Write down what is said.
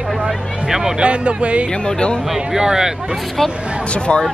And the wait. Guillermo Dylan? We are at, what's this called? Safari.